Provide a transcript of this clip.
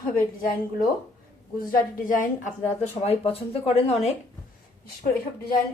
হবে ডিজাইনগুলো, গুজরাটি ডিজাইন আপনারা তো সবাই পছন্দ করেন অনেক, বিশেষ করে এসব ডিজাইন।